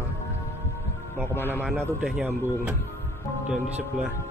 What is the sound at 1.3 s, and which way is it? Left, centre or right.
A man's voice, left.